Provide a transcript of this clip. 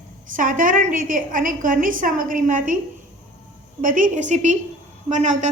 સાધારણ રીતે અને ઘરની જ સામગ્રીમાંથી બધી રેસીપી બનાવતા.